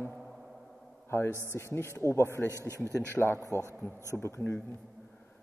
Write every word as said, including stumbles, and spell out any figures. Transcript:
Heißt, sich nicht oberflächlich mit den Schlagworten zu begnügen.